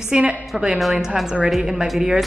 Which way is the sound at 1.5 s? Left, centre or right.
Centre.